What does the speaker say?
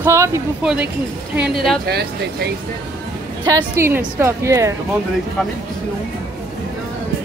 Coffee before they can hand it out. Test, they taste it. Testing and stuff, yeah. Demande de l'extra milk sinon.